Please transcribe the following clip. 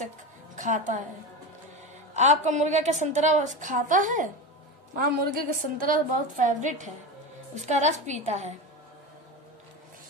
खाता है। आपका मुर्गा क्या संतरा खाता है? हाँ, मुर्गे का संतरा बहुत फेवरेट है, उसका रस पीता है।